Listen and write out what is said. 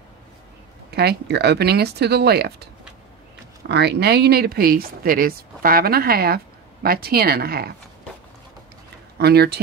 Okay, your opening is to the left. All right, now you need a piece that is 5.5 by 10.5. On your